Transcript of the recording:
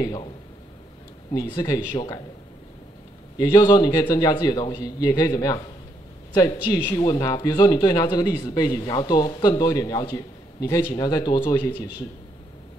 容你是可以修改的，也就是说，你可以增加自己的东西，也可以怎么样，再继续问他。比如说，你对他这个历史背景想要更多一点了解，你可以请他再多做一些解释。